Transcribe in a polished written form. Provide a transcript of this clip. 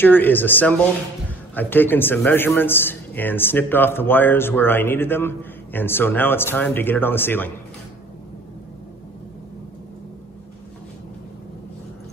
Is assembled. I've taken some measurements and snipped off the wires where I needed them, and so now it's time to get it on the ceiling.